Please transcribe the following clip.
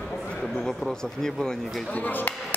Чтобы вопросов не было никаких.